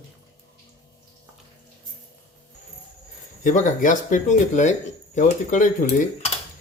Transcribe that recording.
हे बघा, गॅस पेटून घेतला आहे, त्यावरती कढई ठेवली.